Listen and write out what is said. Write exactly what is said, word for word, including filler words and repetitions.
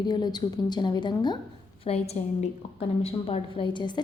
వీడియోలో చూపించిన విధంగా ఫ్రై చేయండి. ఒక్క నిమిషం పాటు ఫ్రై చేస్తే.